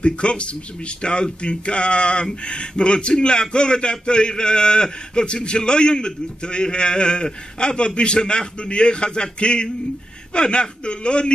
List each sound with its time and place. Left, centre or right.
0.0 s a man's voice: left